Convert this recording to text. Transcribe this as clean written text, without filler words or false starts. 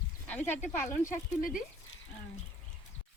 আমি চারটে পালং শাক তুলে দিই।